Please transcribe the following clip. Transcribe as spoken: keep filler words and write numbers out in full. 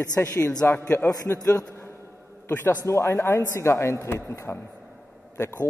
Ezechiel sagt, geöffnet wird, durch das nur ein einziger eintreten kann. Der